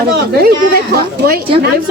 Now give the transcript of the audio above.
Vous pouvez prendre. Oui.